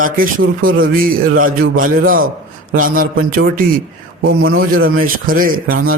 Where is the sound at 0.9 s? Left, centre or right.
Right.